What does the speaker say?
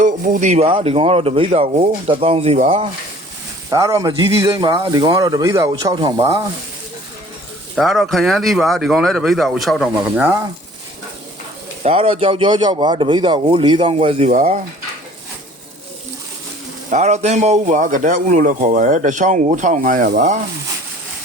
အပူသီးပါ။ဒီကောင်ကတော့တပိဿာကို1000စီပါ။ဒါကတော့မန်ကျည်းသီးစိမ်းပါ။ဒီကောင်ကတော့တပိဿာကို6000ပါ။ဒါကတော့ခရမ်းသီးပါ။ဒီကောင်လည်းတပိဿာကို6000ပါခင်ဗျာ။ဒါကတော့ကြောက်ကြောကြောက်ပါ။တပိဿာကို4000ခွဲစီပါ။ဒါကတော့သင်္ဘောဥပါ။ကဒက်ဥလို့လည်းခေါ်ပါတယ်။တစ်ချောင်းကို1500ပါ။